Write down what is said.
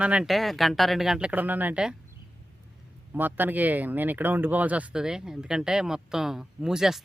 ఉన్నానంటే గంట 2 గంటలు ఇక్కడ ఉన్నానంటే మొత్తానికి నేను ఇక్కడ ఉండిపోవాల్సి వస్తుంది. ఎందుకంటే మొత్తం మూసేస్తుంది.